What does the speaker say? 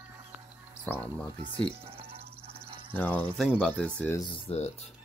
from my PC. Now the thing about this is that